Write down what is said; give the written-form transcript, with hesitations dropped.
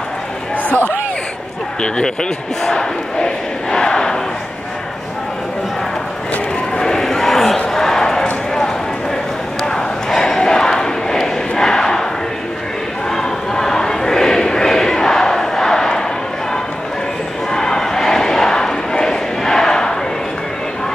Sorry. You're good.